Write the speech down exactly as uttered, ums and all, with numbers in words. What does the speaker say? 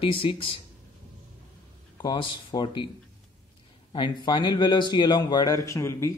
thirty-six cos forty, and final velocity along y direction will be.